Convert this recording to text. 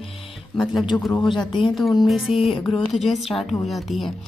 मतलब जो ग्रो हो जाते हैं तो उनमें से ग्रोथ जो है स्टार्ट हो जाती है।